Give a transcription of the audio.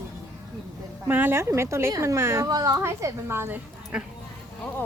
มาแล้วเห็นไหมตัวเล็กมันมา พอเราให้เสร็จมันมาเลย อ่ะ